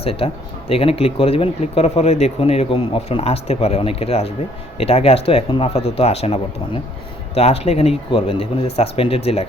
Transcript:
এটা। তো এখানে ক্লিক করে দিবেন। ক্লিক করার পরে দেখুন এরকম অপশন আসতে পারে, অনেকের আসবে। এটা আগে আসতো, এখন আপাতত আসে না বর্তমানে। তো আসলে এখানে কী করবেন, দেখুন এই যে সাসপেন্ডেড যে লেখা।